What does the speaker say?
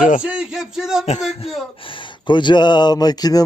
Her şeyi kepçeden mi bekliyor? Koca makine.